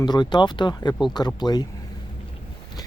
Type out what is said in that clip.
Android Auto, Apple CarPlay.